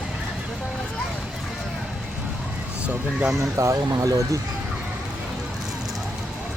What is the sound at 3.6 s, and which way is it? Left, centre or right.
Speech, right.